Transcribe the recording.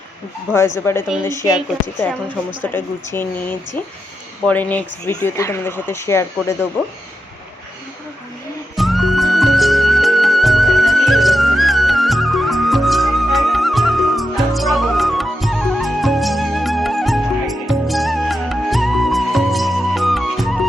Voice ওভারে তোমাদের share করছি। তো এখন সমস্তটা গুছিয়ে নিয়েছি, পরে নেক্সট ভিডিওতে তোমাদের সাথে শেয়ার করে দেবো।